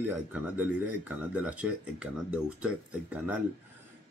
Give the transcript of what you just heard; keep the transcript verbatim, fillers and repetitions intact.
El canal de Liré, el canal de la Che, el canal de usted, el canal.